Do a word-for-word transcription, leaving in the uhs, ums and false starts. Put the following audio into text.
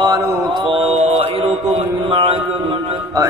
قالوا طائركم معكم.